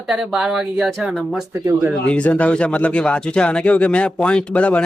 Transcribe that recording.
અત્યારે 12 વાગી ગયા છે અને મસ્ત કેવું કે રિવિઝન થયું છે, મતલબ કે વાંચ્યું છે અને કેવું કે મેં પોઈન્ટ બધા.